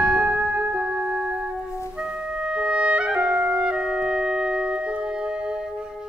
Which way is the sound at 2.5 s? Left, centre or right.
Centre.